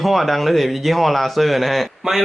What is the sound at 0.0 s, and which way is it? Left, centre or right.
Speech, centre.